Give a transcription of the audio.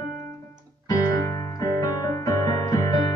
(no speech)